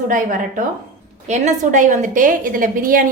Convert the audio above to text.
சூடாகி வரட்டும். எண்ணெய் சூடாகி வந்துட்டு இதில் பிரியாணி.